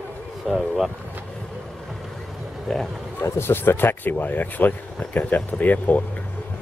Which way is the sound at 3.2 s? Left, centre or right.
Left.